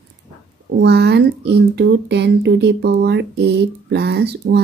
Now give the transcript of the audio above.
1 into 10 to the power 8 plus 1.